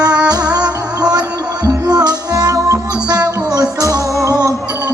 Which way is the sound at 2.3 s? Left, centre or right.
Right.